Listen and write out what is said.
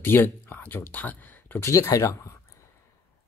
敌人啊，就是他就直接开仗啊。